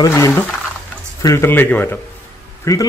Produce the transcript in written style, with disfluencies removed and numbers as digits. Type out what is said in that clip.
അത് വീണ്ടും ഫിൽറ്ററിലേക്ക് മാറ്റാം. ഫിൽറ്ററിൽ.